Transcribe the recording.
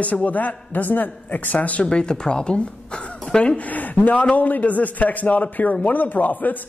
Say, well, doesn't that exacerbate the problem? Right? Not only does this text not appear in one of the prophets,